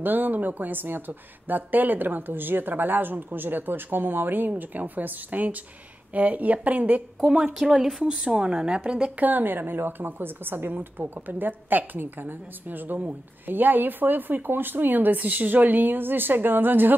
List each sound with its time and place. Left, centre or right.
0.0 s a woman's voice: right
7.2 s a woman's voice: centre
9.2 s a woman's voice: right